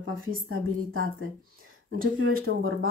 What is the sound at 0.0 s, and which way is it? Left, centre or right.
A woman's voice, right.